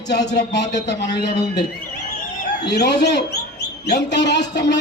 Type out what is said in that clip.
బాధ్యత మన మీద ఉంది. ఈరోజు ఎంతో రాష్ట్రంలో.